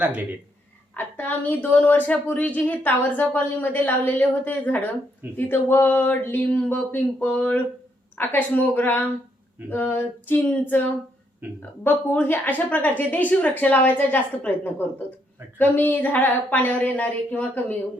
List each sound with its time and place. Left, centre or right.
0.0 s speech: right
0.9 s a woman's voice: left
11.4 s a woman's voice: right
11.8 s a woman's voice: left